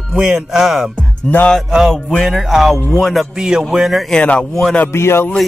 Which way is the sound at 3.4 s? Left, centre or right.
Centre.